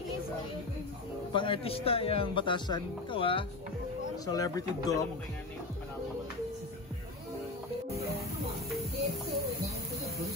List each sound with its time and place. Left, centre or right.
1.3 s a man's voice: centre